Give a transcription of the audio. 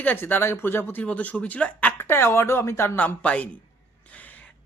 আছে, তার আগে প্রজাপতির মতো ছবি ছিল, একটা অ্যাওয়ার্ডও আমি তার নাম পাইনি।